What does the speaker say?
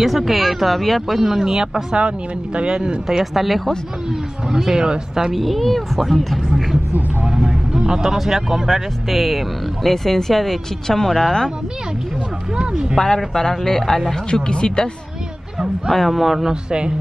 Y eso que todavía pues no ni ha pasado, ni todavía está lejos, pero está bien fuerte. Nosotros vamos a ir a comprar esencia de chicha morada para prepararle a las chuquisitas. Ay, amor, no sé.